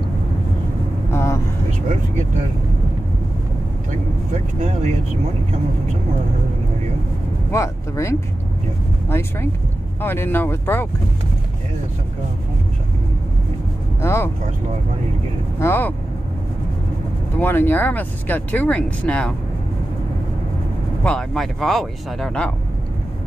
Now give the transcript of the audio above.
They're supposed to get that thing fixed now. They had some money coming from somewhere, I heard on the radio. What, the rink? Yeah. Ice rink? Oh, I didn't know it was broke. Yeah, there's some kind of pump or something. Oh. It costs a lot of money to get it. Oh. The one in Yarmouth has got two rinks now. Well, I might have always, I don't know.